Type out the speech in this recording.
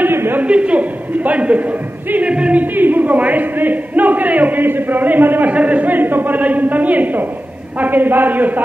Me han dicho, está infestado. Si me permitís, burgomaestre, no creo que ese problema deba ser resuelto por el ayuntamiento. Aquel barrio está